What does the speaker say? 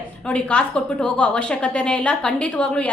ನೋಡಿ, ಕಾಸು ಕೊಟ್ಬಿಟ್ಟು ಹೋಗೋ ಅವಶ್ಯಕತೆನೇ ಇಲ್ಲ ಖಂಡಿತವಾಗ್ಲೂ.